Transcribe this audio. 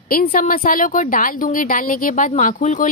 इन सब मसालों को डाल दूंगी। डालने के बाद माखुल को